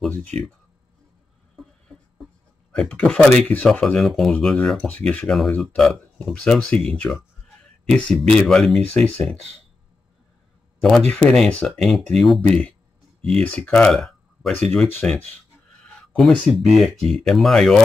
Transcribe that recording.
Positivo. Aí porque eu falei que só fazendo com os dois eu já conseguia chegar no resultado. Observe o seguinte, ó. Esse B vale 1.600. Então a diferença entre o B e esse cara vai ser de 800. Como esse B aqui é maior